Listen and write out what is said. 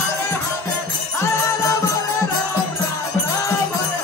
Hare Hare, Hare Ram, Hare Ram, Ram Ram, Hare.